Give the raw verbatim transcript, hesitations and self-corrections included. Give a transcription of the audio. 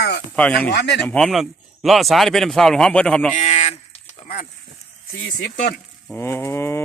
ข้าวหยังนี่ น้ำหอมเนี่ย น้ำหอมเนาะเลาะสานี่เป็นน้ำข้าวน้ำหอมเบิดเนาะครับเนาะ แมนประมาณสี่สิบต้น โอ้